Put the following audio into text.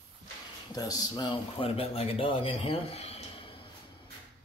It does smell quite a bit like a dog in here.